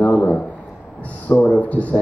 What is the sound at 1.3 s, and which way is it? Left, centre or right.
Speech, left.